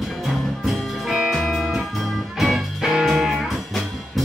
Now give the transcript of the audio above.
(no speech)